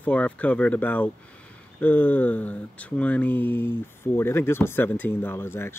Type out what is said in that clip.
Far, I've covered about 20, 40. I think this was $17 actually.